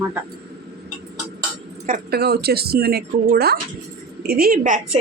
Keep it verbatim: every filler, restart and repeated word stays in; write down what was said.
కరెక్ట్గా వచ్చేస్తుంది నెక్ కూడా. ఇది బ్యాక్ సైడ్.